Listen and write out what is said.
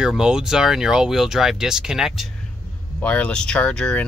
Your modes are in your all-wheel drive disconnect, wireless charger in.